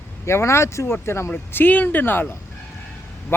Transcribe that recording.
எவனாச்சும் ஒருத்தர் நம்மளை சீண்டுனாலும்.